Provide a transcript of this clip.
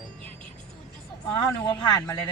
อ๋อนึกว่าผ่านมาเลย